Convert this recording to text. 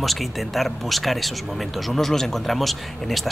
Que intentar buscar esos momentos. Unos los encontramos en estas